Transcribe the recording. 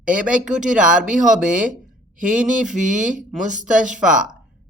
এই বাক্যটির আরবি হবে হিনি ফি মুস্তাশফা।